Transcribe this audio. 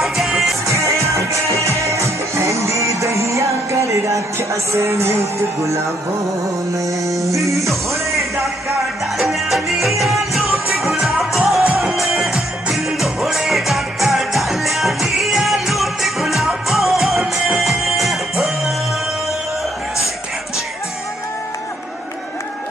Andy Dahiya कर राख्या से मूत गुलाबों ने। दिन धोले डाका डाल्या लिया लूट गुलाबों ने। दिन धोले डाका डाल्या लिया लूट गुलाबों ने।